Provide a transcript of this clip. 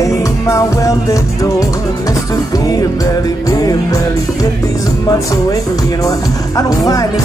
My well-lit door, Mr. Beer Belly, Beer Belly, get these mutts away from me. You know what? I don't find this.